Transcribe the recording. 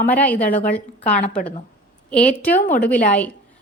ഇതളുകൾ കാണപ്പെടുന്നു. ഏറ്റവും ഒടുവിലായി.